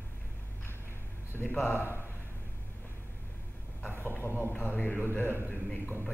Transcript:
Ce n'est pas à proprement parler l'odeur de mes compagnons.